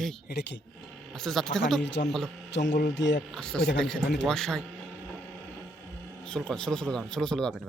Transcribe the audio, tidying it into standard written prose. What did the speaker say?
এই এটা কি? আস্তে যাতে থাকুন তো। নির্জন ভালো। জঙ্গল দিয়ে ওই আস্তে আস্তে দেখেন দেখেন, ওখানে কুয়াশায়। স্লো করেন, স্লো স্লো যাবেন, স্লো স্লো যাবেন।